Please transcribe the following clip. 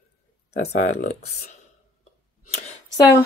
That's how it looks. So